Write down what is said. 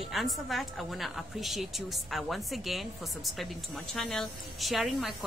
Answer that, I want to appreciate you once again for subscribing to my channel, sharing my